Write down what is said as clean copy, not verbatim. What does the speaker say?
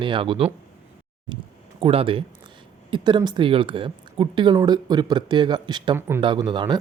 തന്നെയാകുന്നു. കൂടാതെ ഇത്തരം സ്ത്രീകൾക്ക് കുട്ടികളോട് ഒരു പ്രത്യേക ഇഷ്ടം ഉണ്ടാകുന്നതാണ്.